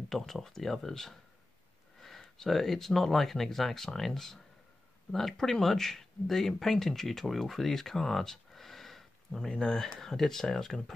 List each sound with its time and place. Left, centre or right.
0.1 s speech: centre
9.5 s speech: centre